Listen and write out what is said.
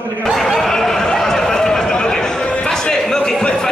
Faster, faster, faster, milk it. Faster, milk it, quick.